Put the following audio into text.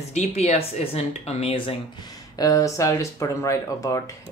His DPS isn't amazing, so I'll just put him right about